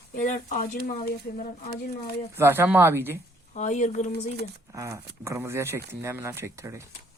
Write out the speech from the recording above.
Beyler, acil mavi yap Emirhan. Acil mavi yap. Zaten maviydi. Hayır, kırmızıydı. Ha, kırmızıya çektim, değil mi lan çektirerek.